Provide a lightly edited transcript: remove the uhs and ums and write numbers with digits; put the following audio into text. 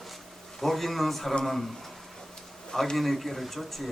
복 있는 사람은 악인의 길을 쫓지.